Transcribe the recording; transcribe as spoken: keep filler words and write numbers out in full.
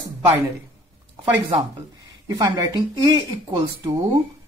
Binary. For example, if I'm writing A equals to